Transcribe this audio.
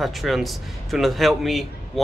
Patreons. If you want to help me,